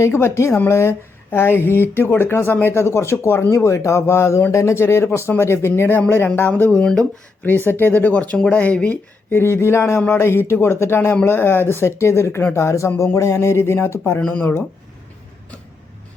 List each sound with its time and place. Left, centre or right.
0.0 s speech: left
6.6 s speech: centre
7.4 s speech: left
9.3 s speech: left
14.2 s speech: centre